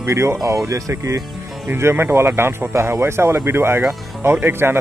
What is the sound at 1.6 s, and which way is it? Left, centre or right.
Speech, right.